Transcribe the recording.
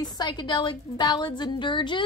Psychedelic ballads and dirges.